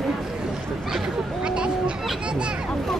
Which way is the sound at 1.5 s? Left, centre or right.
Right.